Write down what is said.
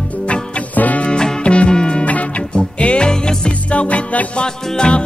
Hey, your sister with that bottle of